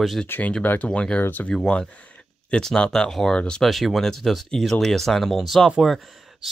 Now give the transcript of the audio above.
Just change it back to 1 kilohertz if you want. It's not that hard, especially when it's just easily assignable in software.